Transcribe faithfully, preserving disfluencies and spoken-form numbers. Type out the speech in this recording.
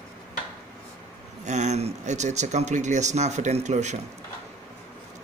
And it's, it's a completely a snap fit enclosure.